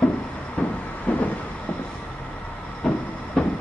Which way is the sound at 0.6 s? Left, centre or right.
Left.